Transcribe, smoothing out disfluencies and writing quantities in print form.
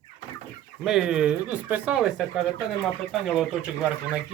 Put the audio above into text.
Ми, ну, списалися, каже, та нема питання, лоточок зверху.